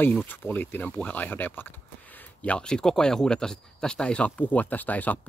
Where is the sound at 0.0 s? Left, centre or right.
Left.